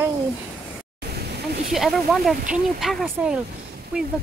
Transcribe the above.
And if you ever wondered, can you parasail with the